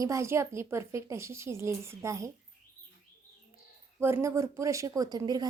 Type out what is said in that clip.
भाजी आपली परफेक्ट अशी शिजलेली सुद्धा आहे. वरनं भरपूर अशी कोथिंबीर.